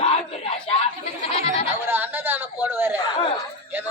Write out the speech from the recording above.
அவரு அன்னதானம் போடுவாரு.